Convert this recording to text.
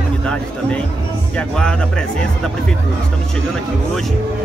Comunidade também, que aguarda a presença da prefeitura. Estamos chegando aqui hoje.